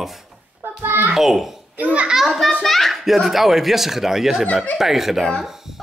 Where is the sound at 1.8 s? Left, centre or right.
Right.